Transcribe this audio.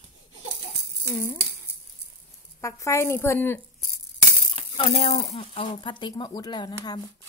ปลั๊กไฟนี่เพิ่นเอาพลาสติกมาอุดแล้วนะคะ